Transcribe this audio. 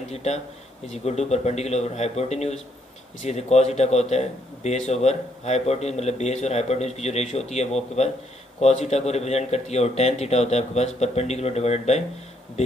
Theta is equal to perpendicular over hypotenuse. इसी तरह cos theta का होता है base over hypotenuse, मतलब बेस और हाइपोटेन्यूज की जो रेशियो होती है वो आपके पास कॉस थीटा को रिप्रेजेंट करती है, और tan theta होता है आपके पास perpendicular divided by.